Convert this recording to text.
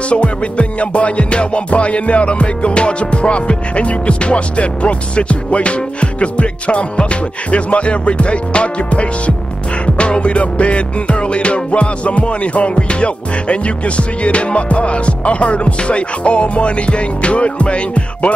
So everything I'm buying now to make a larger profit. And you can squash that broke situation, 'cause big time hustling is my everyday occupation. Early to bed and early to rise, I'm money hungry, yo, and you can see it in my eyes. I heard them say all money ain't good, man, but